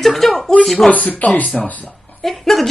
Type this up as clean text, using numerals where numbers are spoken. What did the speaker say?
ちゃくちゃ美味しかった。すごいスッキリしてました。え、なんか。